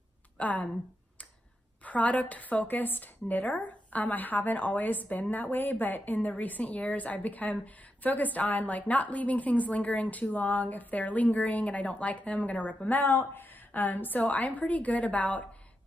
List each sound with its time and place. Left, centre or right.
0.4 s speech: left
1.9 s a woman's voice: left
13.0 s speech: left
13.7 s a woman's voice: left